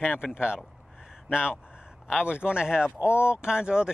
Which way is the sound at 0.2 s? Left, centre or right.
Centre.